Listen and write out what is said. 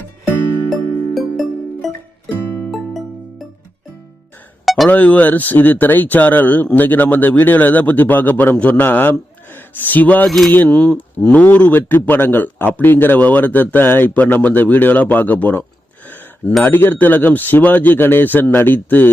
Hello yours, இது திரைச்சாரல். இன்னைக்கு நம்ம இந்த வீடியோவில் எதை பற்றி பார்க்க போகிறோம் சொன்னால், சிவாஜியின் 100 வெற்றி படங்கள் அப்படிங்கிற விவரத்தை தான் இப்போ நம்ம இந்த வீடியோவில் பார்க்க போகிறோம். நடிகர் திலகம் சிவாஜி கணேசன் நடித்து